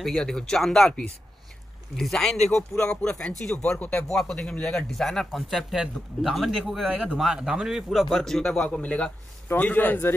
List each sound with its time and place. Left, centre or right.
0.0 s speech: centre
8.2 s a man's voice: centre; by 10.1 s left